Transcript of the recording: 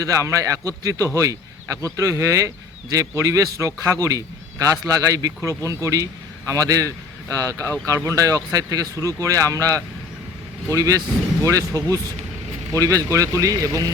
যদি আমরা একত্রিত হই, একত্র হয়ে যে পরিবেশ রক্ষা করি, গাছ লাগাই, বৃক্ষরোপণ করি, আমাদের কার্বন ডাই অক্সাইড থেকে শুরু করে আমরা পরিবেশ গড়ে সবুজ পরিবেশ গড়ে তুলি এবং।